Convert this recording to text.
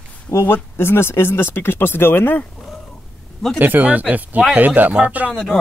Well, what isn't this? Isn't the speaker supposed to go in there? Look at the carpet. If you paid that much. Why? Look at the carpet on the door.